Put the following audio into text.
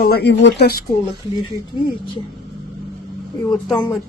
И вот осколок лежит, видите? И вот там.